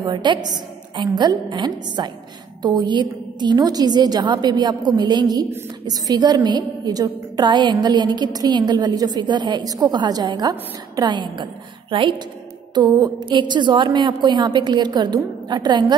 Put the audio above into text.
Vertex, angle and side. तो ये तीनों चीजें जहां पे भी आपको मिलेंगी इस फिगर में, ये जो ट्रायंगल यानी कि थ्री एंगल वाली जो फिगर है इसको कहा जाएगा ट्रायंगल, राइट। तो एक चीज और मैं आपको यहाँ पे क्लियर कर दूं, अ ट्रायंगल।